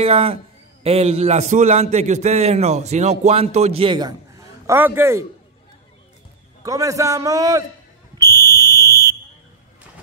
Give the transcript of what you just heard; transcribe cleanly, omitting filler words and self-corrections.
Llega el azul antes que ustedes no, sino cuántos llegan. Ok. Comenzamos.